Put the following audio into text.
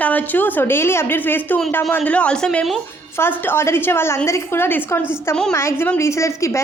కావచ్చు. So daily updates వేస్తూ ఉంటాము అందులో. ఆల్సో మేము ఫస్ట్ ఆర్డర్ ఇచ్చే వాళ్ళందరికీ కూడా డిస్కౌంట్స్ ఇస్తాము. మ్యాక్సిమం రీసెలర్స్కి.